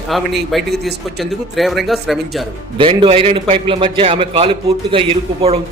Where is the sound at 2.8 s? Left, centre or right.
Centre.